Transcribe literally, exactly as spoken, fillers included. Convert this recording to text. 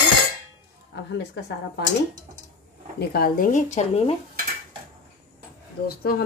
अब हम इसका सारा पानी निकाल देंगे छलनी में। दोस्तों हम।